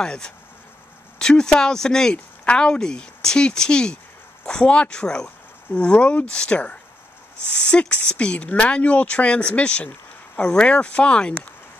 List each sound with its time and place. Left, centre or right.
0.0 s speech: centre